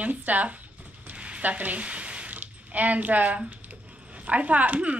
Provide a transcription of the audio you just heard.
And Stephanie. And I thought,